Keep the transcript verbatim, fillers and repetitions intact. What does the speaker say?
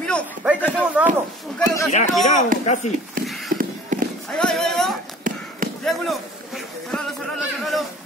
veinte segundos, vamos. Girá, girá, casi. Ahí va, ahí va, ahí va. Triángulo. Cerralo, cerralo, cerralo.